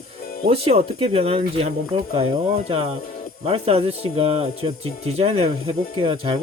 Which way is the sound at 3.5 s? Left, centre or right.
Right.